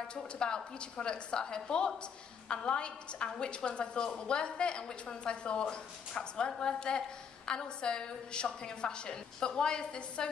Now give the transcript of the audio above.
I talked about beauty products that I had bought and liked, and which ones I thought were worth it and which ones I thought perhaps weren't worth it, and also shopping and fashion. But why is this so